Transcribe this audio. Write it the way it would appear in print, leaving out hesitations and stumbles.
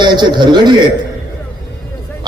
यांचे घरगडी आहेत.